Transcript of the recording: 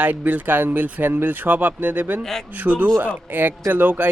Light bill, current bill, fan bill সব আপনি দেবেন, শুধু একটা লোক।